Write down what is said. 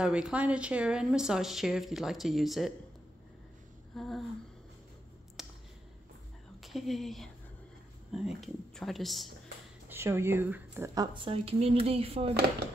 A recliner chair and massage chair if you'd like to use it. Okay, I can try to show you the outside community for a bit.